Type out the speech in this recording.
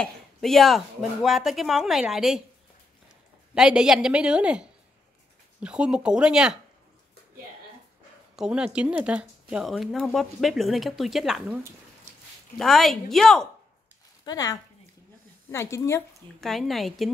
Bây giờ mình qua tới cái món này lại đi. Đây để dành cho mấy đứa nè. Mình khui một củ đó nha. Củ nào chín rồi ta? Trời ơi, nó không có bếp lửa này chắc tôi chết lạnh quá. Đây, vô. Cái nào? Cái này chín nhất. Cái này chín.